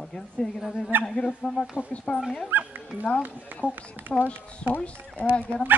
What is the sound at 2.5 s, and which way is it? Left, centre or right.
Dog, right.